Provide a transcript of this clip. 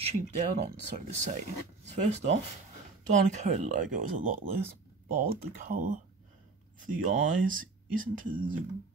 Cheaped out on, so to say. First off, Dinoco logo is a lot less bold. The colour of the eyes isn't as